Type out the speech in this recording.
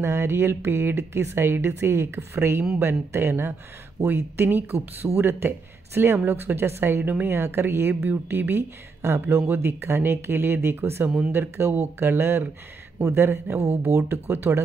नारियल पेड़ की साइड से एक फ्रेम बनते हैं ना, वो इतनी खूबसूरत है। इसलिए हम लोग सोचा साइड में आकर ये ब्यूटी भी आप लोगों को दिखाने के लिए। देखो समुंदर का वो कलर उधर है ना, वो बोट को थोड़ा।